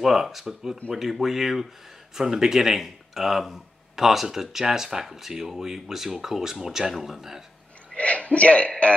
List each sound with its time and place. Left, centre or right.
0.0 s speech: centre
7.9 s a man's voice: left